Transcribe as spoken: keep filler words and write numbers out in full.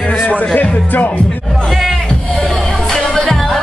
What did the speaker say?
Hit the door.